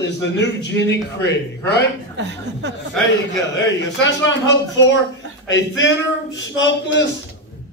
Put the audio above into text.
Is the new Jenny Craig, right? There you go, there you go. So that's what I'm hoping for, a thinner, smokeless,